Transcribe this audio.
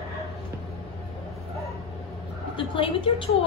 You have to play with your toy.